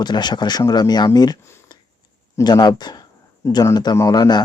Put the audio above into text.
উপজেলা শাখার সংগ্রামী আমির জনাব জননেতা মাওলানা।